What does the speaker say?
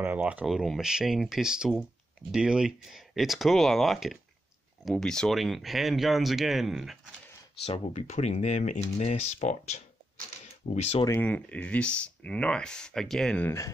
Of like a little machine pistol dealy. It's cool, I like it. We'll be sorting handguns again. So we'll be putting them in their spot. We'll be sorting this knife again.